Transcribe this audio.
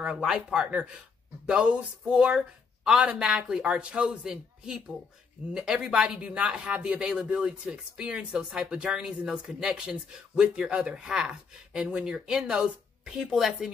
A life partner. Those four automatically are chosen people. Everybody do not have the availability to experience those type of journeys and those connections with your other half. And when you're in those people that's in